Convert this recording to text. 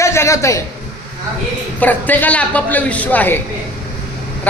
जगात आहे, प्रत्येकाला आपापलं विश्व आहे.